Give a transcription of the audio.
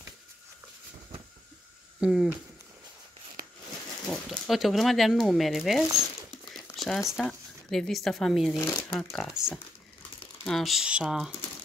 Uite, o grămadă de numere, vezi? Și asta, revista familiei, acasă. Așa.